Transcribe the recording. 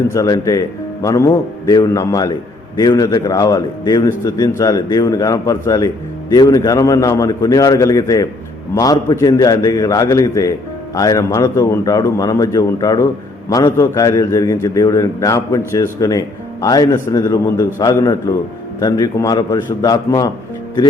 జీవించాలంటే మనము దేవుని నమ్మాలి, దేవుని దగ్గర రావాలి, దేవుని స్తుతించాలి, దేవుని ఘనపరచాలి. దేవుని ఘనమైన నామాన్ని కొనియాడగలిగితే, మార్పు చెంది ఆయన దగ్గరికి రాగలిగితే ఆయన మనతో ఉంటాడు, మన మధ్య ఉంటాడు, మనతో కార్యాలు జరిగించే దేవుడిని జ్ఞాపకం చేసుకుని ఆయన సన్నిధిలో ముందుకు సాగునట్లు తండ్రి, కుమార, పరిశుద్ధాత్మ.